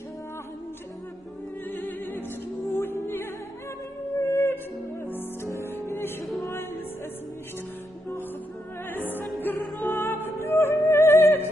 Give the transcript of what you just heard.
Hand erblickt du hier ermüdest, ich weiß es nicht, noch wessen Grab du.